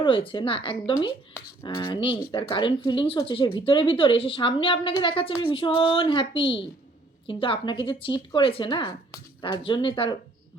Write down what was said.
রয়েছে না, একদমই নেই। তার কারেন্ট ফিলিংস হচ্ছে সে ভিতরে ভিতরে, সে সামনে আপনাকে দেখাচ্ছে আমি ভীষণ হ্যাপি, কিন্তু আপনাকে যে চিট করেছে না, তার জন্যে তার।